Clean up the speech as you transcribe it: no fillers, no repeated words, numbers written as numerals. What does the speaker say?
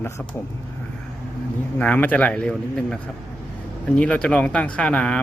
นะครับผม อันนี้น้ำมันจะไหลเร็วนิดนึงนะครับ อันนี้เราจะลองตั้งค่าน้ำ